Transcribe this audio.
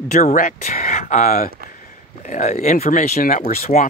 Direct information that we're swapping.